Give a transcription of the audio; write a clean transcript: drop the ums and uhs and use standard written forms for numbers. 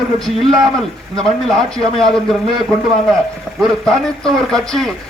கட்சி இல்லாமல் இந்த மண்ணில் ஆட்சி அமையாது என்கிற நிலையை கொண்டு வாங்க. ஒரு தனித்த ஒரு கட்சி.